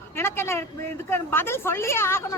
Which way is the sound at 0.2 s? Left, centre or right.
Centre.